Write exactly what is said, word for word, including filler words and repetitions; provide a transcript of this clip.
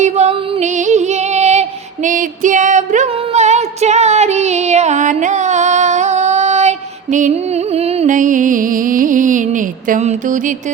தெய்வம் நீயே, நித்ய பிரம்மச்சாரியானாய். நின்னை நித்தம் துதித்து.